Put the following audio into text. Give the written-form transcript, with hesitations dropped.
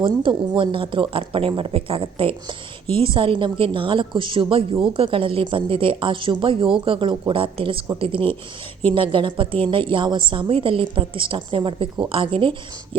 ಒಂದು ಹೂವನ್ನಾದರೂ ಅರ್ಪಣೆ ಮಾಡಬೇಕಾಗತ್ತೆ. ಈ ಸಾರಿ ನಮಗೆ 4 ಶುಭ ಯೋಗಗಳಲ್ಲಿ ಬಂದಿದೆ. ಆ ಶುಭ ಯೋಗಗಳು ಕೂಡ ತಿಳಿಸ್ಕೊಟ್ಟಿದ್ದೀನಿ. ಇನ್ನು ಗಣಪತಿಯನ್ನು ಯಾವ ಸಮಯದಲ್ಲಿ ಪ್ರತಿಷ್ಠಾಪನೆ ಮಾಡಬೇಕು, ಹಾಗೆಯೇ.